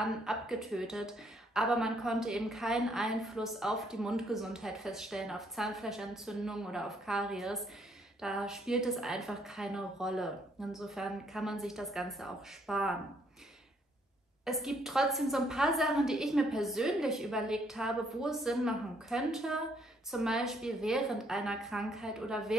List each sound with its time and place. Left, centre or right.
0.0 s a woman's voice: centre
14.4 s a woman's voice: centre